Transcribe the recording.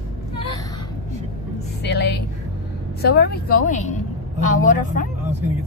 Silly. So where are we going? Waterfront? I was gonna get